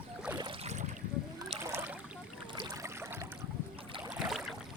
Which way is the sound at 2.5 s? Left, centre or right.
Centre.